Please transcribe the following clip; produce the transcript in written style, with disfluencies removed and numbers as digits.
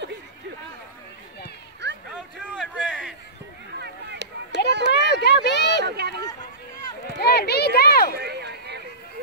Go to it, Red. Get it, Blue. Go, B. Go, Gabby. Good, B, go.